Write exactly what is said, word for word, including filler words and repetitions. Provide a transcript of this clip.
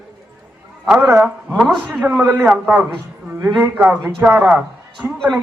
ಆದ್ರೆ ಮನುಷ್ಯ ಜನ್ಮದಲ್ಲಿ ಅಂತ ವಿಶ್- ವಿವೇಕ, ವಿಚಾರ, ಚಿಂತನೆ.